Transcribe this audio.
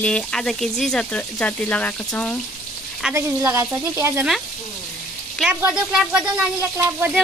आधा केजी जति लगाएको छौँ। आधा केजी लगाएको छ नि प्याजमा। क्ल्याप गरिदेऊ, क्ल्याप गरिदेऊ नानीलाई, क्ल्याप गरिदेऊ।